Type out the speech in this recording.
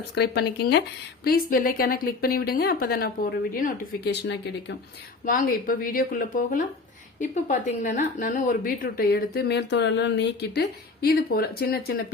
Subscribe பண்ணிக்கோங்க. Please bell ஐக்கானை click பண்ணி விடுங்க. அப்போ தான் நான் போகிற வீடியோ நோட்டிஃபிகேஷனாக கிடைக்கும். வாங்க இப்போ வீடியோக்குள்ளே போகலாம். இப்போ பார்த்தீங்கன்னா நான் ஒரு பீட்ரூட்டை எடுத்து மேல் தோலெல்லாம் நீக்கிட்டு இது போல் சின்ன சின்ன